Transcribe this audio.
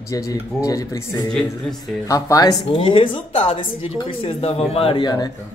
Dia de princesa. Dia de princesa. Rapaz, que resultado esse dia de princesa da Vó Maria, né?